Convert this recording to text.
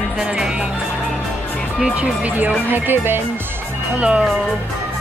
Nanonood ng YouTube video. Hi, Kuya Benj. Hello.